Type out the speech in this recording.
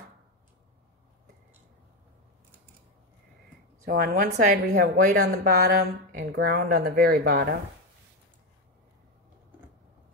So on one side we have white on the bottom and ground on the very bottom.